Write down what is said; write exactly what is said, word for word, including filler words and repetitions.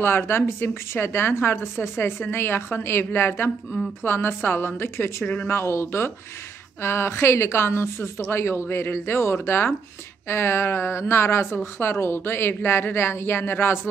Lardan, bizim küçədən hardasa səksənə yaxın evlərdən plana salındı, köçürülmə oldu. Xeyli qanunsuzluğa yol verildi orada. Narazılıqlar oldu. Evləri, yəni razılıq